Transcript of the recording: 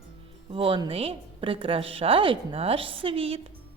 Вони прикрашають наш світ.